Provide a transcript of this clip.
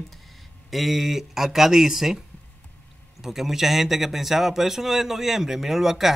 Acá dice, porque hay mucha gente que pensaba, pero eso no es de noviembre, mírenlo acá.